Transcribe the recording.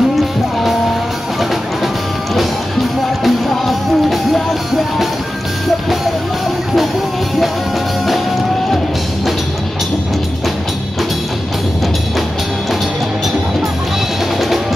Sa bayan namin tumugan.